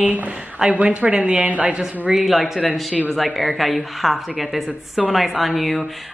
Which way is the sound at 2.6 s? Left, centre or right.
Left.